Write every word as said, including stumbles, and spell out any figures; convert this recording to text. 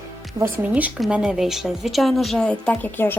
Восьминіжки в мене вийшли. Звичайно ж, так як я вже